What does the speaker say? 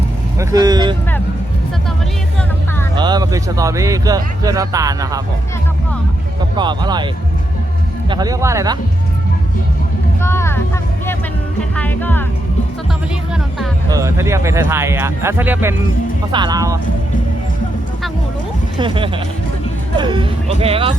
มันคือ เป็นแบบสตรอเบอรี่เคลือบน้ำตาล เออ มันคือสตรอเบอรี่เคลือบน้ำตาลนะครับผม เนี่ยกรอบๆอะ กรอบๆอร่อย แต่เขาเรียกว่าอะไรนะ ก็ถ้าเรียกเป็นไทยๆก็สตรอเบอรี่เคลือบน้ำตาลอะ เออ ถ้าเรียกเป็นไทยๆอะแล้วถ้าเรียกเป็นภาษาลาวอะ อ่างหูรู้ โอเคก็